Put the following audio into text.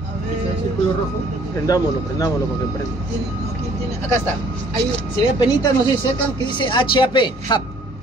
A ver. El círculo rojo. Prendámoslo, prendámoslo porque prende. Acá está. Ahí se ve apenita, no sé si sacan, que dice HAP, HAP.